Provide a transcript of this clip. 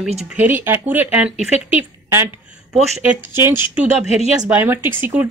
Is very accurate and effective and post a change to the various biometric security.